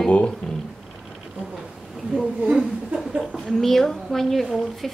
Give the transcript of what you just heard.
Bobo. A male, 1 year old,